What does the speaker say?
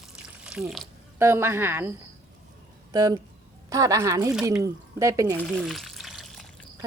นี่เติมอาหาร เติมธาตุอาหารให้ดินได้เป็นอย่างดี